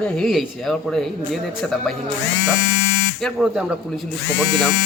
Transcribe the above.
হেই আইছে, তারপরে এই নিজে দেখছে তার বাইক অবস্থা। এরপরে আমরা পুলিশ উলিশ খবর দিলাম।